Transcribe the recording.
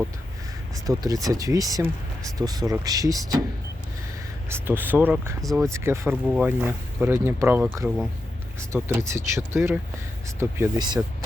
138, 146, 140 заводське фарбування, переднє праве крило, 134, 153.